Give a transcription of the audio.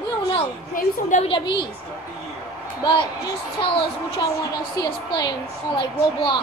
We don't know. Maybe some WWE. But just tell us what y'all want to see us play on like Roblox.